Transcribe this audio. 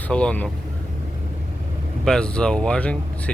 Салону без зауважень.